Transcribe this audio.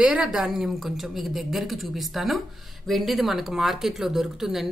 కుబేర ధాన్యం కొంచెం మీకు దగ్గరికి చూపిస్తాను. వెండిది మనకు మార్కెట్లో దొరుకుతుందండి.